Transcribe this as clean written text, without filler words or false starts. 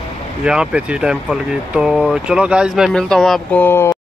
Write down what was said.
यहाँ पे थी टेम्पल की। तो चलो गाइज मैं मिलता हूँ आपको।